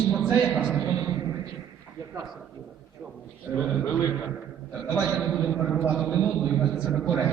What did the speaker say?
Про це якраз ніхто не говорить. Яка сокира? В чому? Велика. Так, давайте не будемо перебувати один одного і вести себе коректно.